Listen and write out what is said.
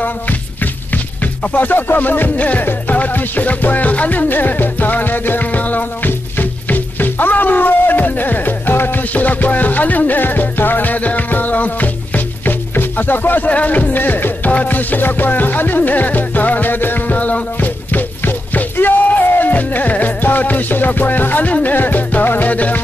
Afasa kɔmɔ nene awati shira koya alinne awane de malo. Amamu nene awati shira koya alinne awane de malo. Asakose alinne awati shira koya alinne awane de malo. Yo nene awati shira koya alinne awane de.